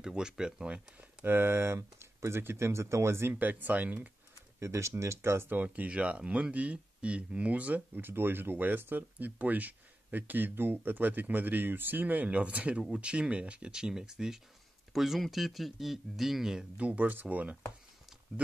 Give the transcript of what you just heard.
Pelo aspecto, não é? Depois aqui temos então as Impact Signing. Neste caso estão aqui já Mendy e Musa, os dois do Leicester. E depois aqui do Atlético Madrid o Sime, melhor dizer o Chime, acho que é Chime que se diz. Depois um Titi e Dinha do Barcelona.